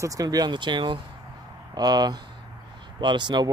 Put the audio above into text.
What's going to be on the channel. A lot of snowboarding.